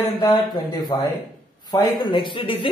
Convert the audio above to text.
ఎంత? 25. 5 next digit.